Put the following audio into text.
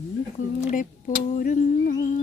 കൂടെ പോരുന്നു.